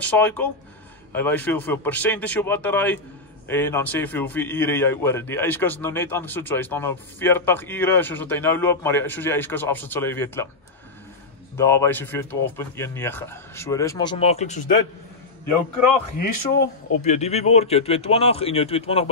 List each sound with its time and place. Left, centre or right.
0.0 s a man's voice: centre
11.5 s speech: centre
16.5 s speech: centre